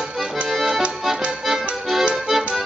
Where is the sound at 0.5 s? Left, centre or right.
Centre.